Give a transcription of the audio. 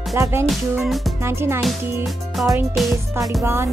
11 June 1990, current age 31.